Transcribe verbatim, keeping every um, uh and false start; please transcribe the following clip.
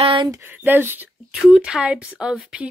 And there's two types of people.